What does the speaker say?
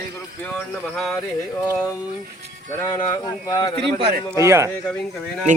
குருப்யோ நம ஹரி ஓம். ஐயா.